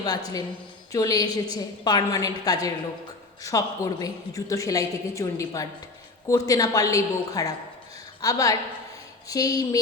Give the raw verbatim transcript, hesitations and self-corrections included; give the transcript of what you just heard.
বাঁচলেন, চলে এসেছে পার্মানেন্ট কাজের লোক, সব করবে, জুতো সেলাই থেকে চণ্ডীপাঠ, করতে না পারলেই বউ খারাপ। আবার সেই।